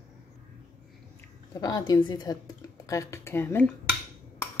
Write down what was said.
دابا غادي نزيد هاد الدقيق كامل.